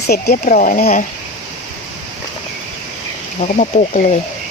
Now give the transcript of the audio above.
เสร็จเรียบร้อยนะคะ เราก็มาปลูกกันเลย